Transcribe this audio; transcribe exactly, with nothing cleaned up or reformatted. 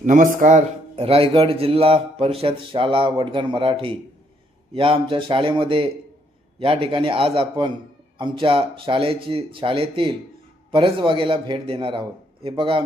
नमस्कार. रायगड जिल्हा परिषद शाळा वडघर मराठी या आमच्या शाळेमध्ये या ठिकाणी आज आपण आमच्या शाळेची शाळेतील परसबागेला भेट देणार आहोत. हे बघा.